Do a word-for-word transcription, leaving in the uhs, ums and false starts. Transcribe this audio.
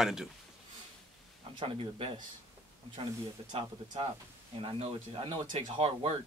To do? I'm trying to be the best. I'm trying to be at the top of the top, and I know it. Just, I know it takes hard work.